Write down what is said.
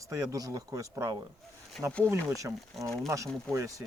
Стає дуже легкою справою. Наповнювачем у нашому поясі.